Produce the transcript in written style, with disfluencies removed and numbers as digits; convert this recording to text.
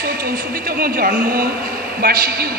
64তম জন্মবার্ষিকী।